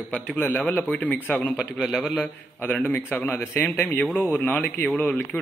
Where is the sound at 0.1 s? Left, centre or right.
Left.